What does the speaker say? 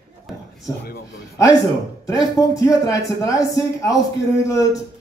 So. Also, Treffpunkt hier 13:30 Uhr, aufgerödelt.